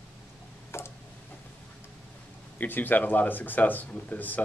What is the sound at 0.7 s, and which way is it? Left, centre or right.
Tick-tock, left.